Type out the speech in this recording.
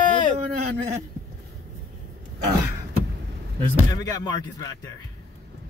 What's going on, man? And we got Marcus back there.